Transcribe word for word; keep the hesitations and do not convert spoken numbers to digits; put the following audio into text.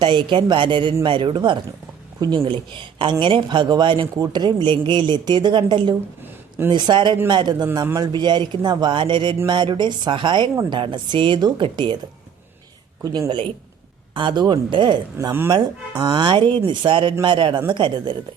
വിട്ടയക്കാൻ വാനരന്മാരോട് പറഞ്ഞു. കുഞ്ഞുങ്ങളെ, അങ്ങനെ ഭഗവാനും കൂട്ടരും ലങ്കയിലെത്തിയത് കണ്ടല്ലോ. നിസാരന്മാരെന്ന് നമ്മൾ വിചാരിക്കുന്ന വാനരന്മാരുടെ സഹായം കൊണ്ടാണ് സേതു കെട്ടിയത്. കുഞ്ഞുങ്ങളെ, അതുകൊണ്ട് നമ്മൾ ആരെയും നിസാരന്മാരാണെന്ന് കരുതരുത്.